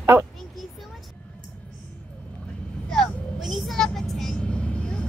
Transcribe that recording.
Oh. Thank you so much. So, when you set up a tent, you